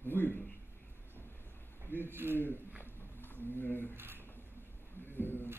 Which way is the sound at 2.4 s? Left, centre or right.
Left.